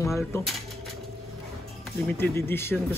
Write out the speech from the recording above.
Mahal to. Limited edition.